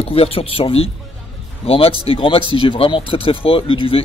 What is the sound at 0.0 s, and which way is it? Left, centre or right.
Speech, left.